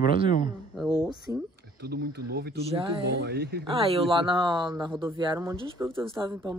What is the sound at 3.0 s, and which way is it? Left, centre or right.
Speech, right.